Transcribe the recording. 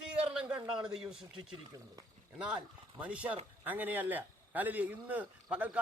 കണ്ടാണ് ദൈവം സൃഷ്ടിച്ചിരിക്കുന്നത്. എന്നാൽ മനുഷ്യർ അങ്ങനെയല്ല. ഹല്ലേലൂയ. ഇന്ന് പകൽക്കാലം.